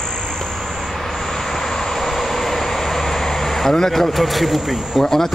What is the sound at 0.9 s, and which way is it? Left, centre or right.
Vehicle, centre.